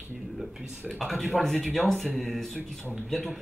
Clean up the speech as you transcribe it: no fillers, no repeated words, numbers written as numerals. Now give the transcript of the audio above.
Qu'ils puissent. Alors quand tu parles des étudiants, c'est ceux qui sont bientôt